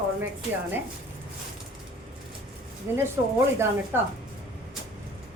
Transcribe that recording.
Shawl maxi ആണ്. ഇതിന്റെ shawl ഇതാണ് കേട്ടോ.